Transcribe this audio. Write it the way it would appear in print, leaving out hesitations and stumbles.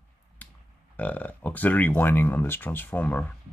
auxiliary winding on this transformer.